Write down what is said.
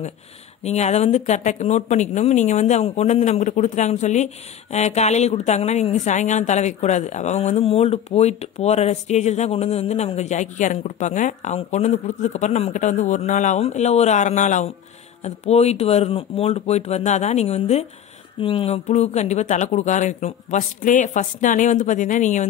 நீங்கள் அதை வந்து கரெக்டாக நோட் பண்ணிக்கணும். நீங்கள் வந்து அவங்க கொண்டு வந்து நம்மகிட்ட கொடுத்துட்டாங்கன்னு சொல்லி காலையில் கொடுத்தாங்கன்னா நீங்கள் சாயங்காலம் தலை வைக்கக்கூடாது. அவங்க வந்து மோல்டு போயிட்டு போகிற ஸ்டேஜில் தான் கொண்டு வந்து நமக்கு ஜாக்கிக்காரங்க கொடுப்பாங்க. அவங்க கொண்டு வந்து கொடுத்ததுக்கப்புறம் நம்மக்கிட்ட வந்து ஒரு நாள் ஆகும், இல்லை ஒரு அரை நாள் ஆகும். அது போயிட்டு வரணும். மோல்டு போயிட்டு வந்தால் தான் நீங்கள் வந்து புழுவுக்கு கண்டிப்பாக தலை கொடுக்க ஆரம்பிக்கணும். ஃபஸ்ட் நாளே வந்து பார்த்திங்கன்னா நீங்கள்.